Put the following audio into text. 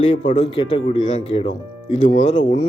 படும், கெட்ட குடி தான் கெடும். இது முதல்ல உண்மை.